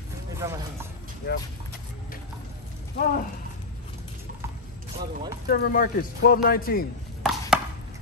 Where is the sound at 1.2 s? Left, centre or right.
Left.